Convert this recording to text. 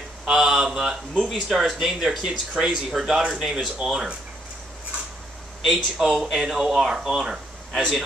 Movie stars name their kids crazy. Her daughter's name is Honor. H-O-N-O-R, Honor. As in